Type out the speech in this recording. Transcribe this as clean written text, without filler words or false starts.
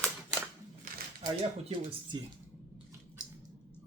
А я хотів ось ці.